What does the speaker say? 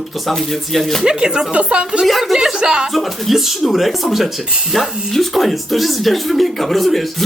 To sam, więc ja nie Jakie zrób to sam? To się No jak to wiesza! Zobacz, jest sznurek, są rzeczy. Ja już koniec, to już jest, ja już wymiękam, rozumiesz?